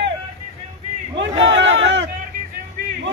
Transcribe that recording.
मुर्दाबाद।